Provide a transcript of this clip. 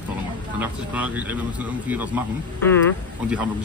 Dann dachte sich Burger King, ey, wir müssen irgendwie was machen. Und die haben wirklich